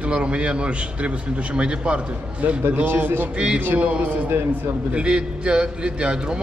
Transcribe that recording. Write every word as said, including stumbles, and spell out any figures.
La România noi trebuie să ne ducem mai departe. Da, dar de ce zici, de ce nu au vrut să-ți dea inițial bilet? Le dea, le dea drumul.